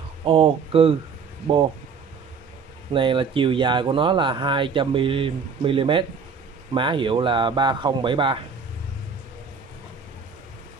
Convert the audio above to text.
Okubo. Này là chiều dài của nó là 200 mm, mã hiệu là 3073.